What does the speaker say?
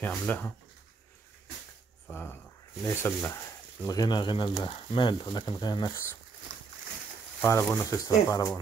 أم لا. فليس الغنى غنى المال، ولكن غنى النفس. Hvala puno, sestra, hvala puno.